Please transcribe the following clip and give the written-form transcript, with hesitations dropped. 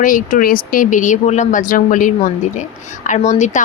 একটু রেস্ট নিয়ে বেরিয়ে পড়লাম বজরংবলীর মন্দিরে। আর মন্দিরটা